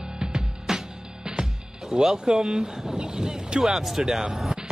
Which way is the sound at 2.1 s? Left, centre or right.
Centre.